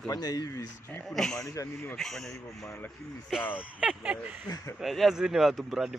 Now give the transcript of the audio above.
Fanya hivi, sijui kuna maanisha nini wakifanya hivyo man, lakini ni sawa tu. Unajua sisi ni watu brand.